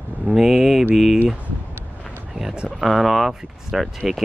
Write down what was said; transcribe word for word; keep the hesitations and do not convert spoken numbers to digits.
Maybe I got some on off. You can start taking.